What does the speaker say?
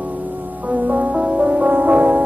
(no speech)